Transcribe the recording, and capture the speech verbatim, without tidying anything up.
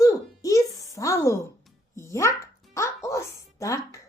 І салом. Як? А ось так.